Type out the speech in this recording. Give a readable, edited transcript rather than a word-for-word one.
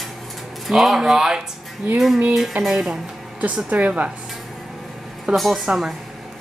All right. You, me, and Aiden. Just the three of us. For the whole summer.